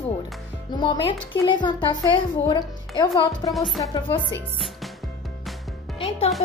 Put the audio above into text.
No momento que levantar a fervura, eu volto para mostrar para vocês. Então,